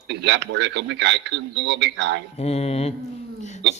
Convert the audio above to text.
ปิดรับหมดเลยเขาไม่ขายครึ่งเขาก็ไม่ขาย อืม ก็